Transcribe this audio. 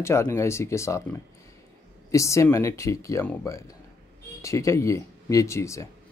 Charging IC के साथ में, इससे मैंने ठीक किया मोबाइल, ठीक है। ये चीज़ है।